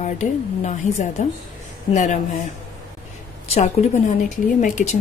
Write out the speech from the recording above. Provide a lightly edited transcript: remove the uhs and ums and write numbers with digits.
Hard है ना ही ज़्यादा नरम है। चाकुली बनाने के लिए मैं किचन